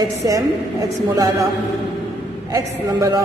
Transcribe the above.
Xm, X molar of X number.